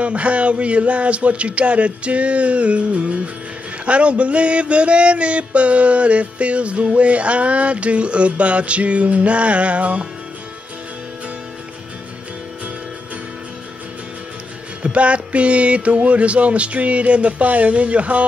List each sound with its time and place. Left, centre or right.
0.0 s music: right
14.8 s music: right